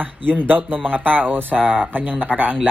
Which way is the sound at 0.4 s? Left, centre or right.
Right.